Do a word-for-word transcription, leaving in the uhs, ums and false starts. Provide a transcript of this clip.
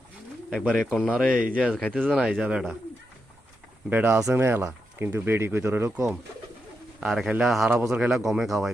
একবারে কন্যারে এই যে খাইতেছে না, এই যা বেড়া বেড়া আছে না এলা, কিন্তু বেড়ি কইতে এরকম। আর খাইলা সারা বছর খাইলা গমে খাওয়াই।